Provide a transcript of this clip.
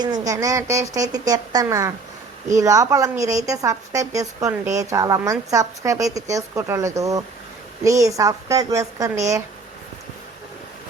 కానీ టేస్ట్ అయితే చెప్తాను. ఈ లోపల మీరైతే సబ్స్క్రైబ్ చేసుకోండి. చాలామంది సబ్స్క్రైబ్ అయితే చేసుకోవటం లేదు. ప్లీజ్ సబ్స్క్రైబ్ చేసుకోండి.